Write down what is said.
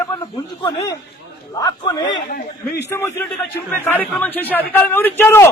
పేపర్లు గుంజుకొని లాక్కొని మీ ఇష్టం వచ్చినట్టుగా చింపే కార్యక్రమం చేసే అధికారం ఎవరిచ్చారు?